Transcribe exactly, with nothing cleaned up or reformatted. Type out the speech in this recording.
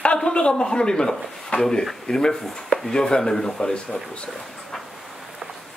A tun daga Muhammad ibn yawde ilme futu ijo fa annabi no alayhi salatu wassalam.